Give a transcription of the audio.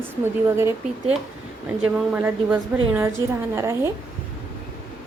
Smoothie वगैरे पिते, म्हणजे मग मला दिवसभर एनर्जी राहणार आहे.